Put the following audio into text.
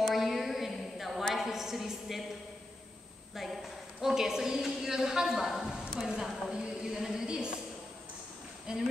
You and the wife is three step. Like, okay, so you're the husband, for example, you're gonna do this. And